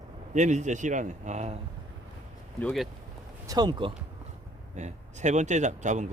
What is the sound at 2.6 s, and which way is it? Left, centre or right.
Speech, centre.